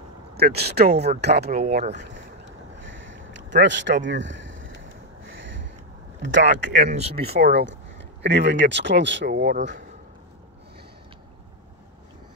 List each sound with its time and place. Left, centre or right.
0.3 s speech: right
1.5 s speech: right
2.8 s a sound: right
3.6 s speech: right
5.3 s a sound: right
6.4 s speech: right
7.3 s speech: right